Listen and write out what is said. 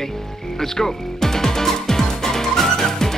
Let's go.